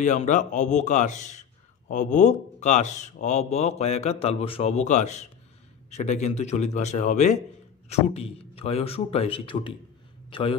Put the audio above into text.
আমরা অবকাশ, অবকাশ, অ ব কয়াকার তালবস্য অবকাশ, সেটা কিন্তু চলিত ভাষায় হবে ছুটি, ছয় হস্যু টয়সি ছুটি, ছয়।